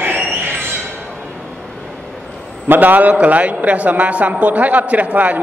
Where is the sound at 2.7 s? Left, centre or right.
Right.